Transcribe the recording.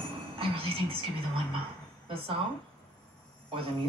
I really think this could be the one, Mom. The song? Or the music?